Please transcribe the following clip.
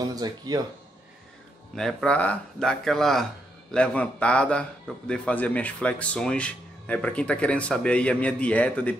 Aqui, ó, né, pra dar aquela levantada, pra eu poder fazer as minhas flexões, né? Pra quem tá querendo saber aí a minha dieta de